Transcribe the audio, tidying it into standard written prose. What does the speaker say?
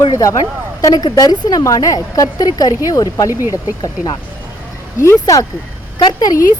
அப்பொழுது அவன் தனக்கு தரிசனமான கர்த்தருக்கு அருகே ஒரு பலிபீடத்தை கட்டினான். ஈசாக்கு கர்த்தர்.